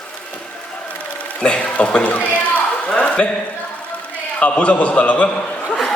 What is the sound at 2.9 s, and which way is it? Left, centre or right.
Speech, centre.